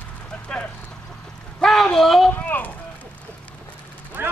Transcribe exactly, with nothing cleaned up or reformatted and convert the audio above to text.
That's better. Foul ball. Oh.